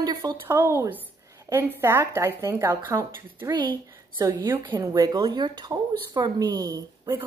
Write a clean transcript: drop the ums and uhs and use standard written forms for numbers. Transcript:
Wonderful toes. In fact, I think I'll count to 3 so you can wiggle your toes for me. Wiggle.